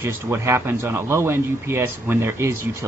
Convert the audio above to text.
Just what happens on a low-end UPS when there is utility.